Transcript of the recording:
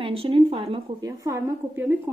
Mention in pharmacopoeia, pharmacopoeia में।